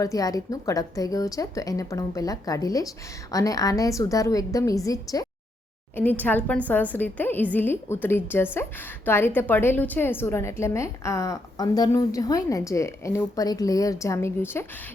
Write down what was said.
ઉપરથી આ રીતનું કડક થઈ ગયું છે, તો એને પણ હું પહેલાં કાઢી લઈશ. અને આને સુધારવું એકદમ ઇઝી જ છે. એની છાલ પણ સરસ રીતે ઇઝીલી ઉતરી જ જશે. તો આ રીતે પડેલું છે સુરણ, એટલે મેં અંદરનું જે હોય ને, જે એની ઉપર એક લેયર જામી ગયું છે.